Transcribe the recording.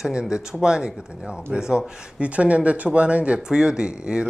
2000년대 초반이거든요. 그래서 2000년대 초반은 이제 VOD로